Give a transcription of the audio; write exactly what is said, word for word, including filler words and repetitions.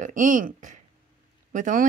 Ink with only